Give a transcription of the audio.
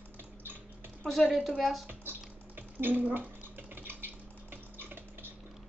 Och så är det Tobias. Bra.